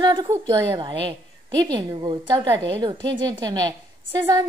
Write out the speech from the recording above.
ကျွန်တော်တခုပြောရဲပါတယ်။ဒီပြင်လူကိုကြောက်တတ်တယ်လို့ထင်ချင်းထင်မဲ့စဉ်းစား